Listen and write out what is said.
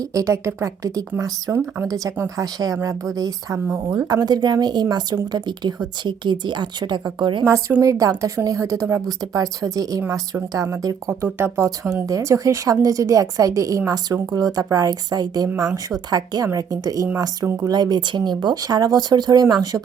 এটা একটা প্রাকৃতিক মাশরুম, আমাদের চাকমা ভাষায় আমরা বলি সাম্মউল। আমাদের গ্রামে এই মাশরুমগুলো বিক্রি হচ্ছে কেজি 800 টাকা করে। মাশরুমের দামটা শুনে হয়তো তোমরা বুঝতে পারছো যে এই মাশরুমটা আমাদের কতটা পছন্দের। চোখের সামনে যদি এক সাইডে এই মাশরুমগুলো, তারপর আরেক সাইডে মাংস থাকে, আমরা কিন্তু এই মাশরুমগুলাই বেছে নিব। সারা বছর ধরে মাংস।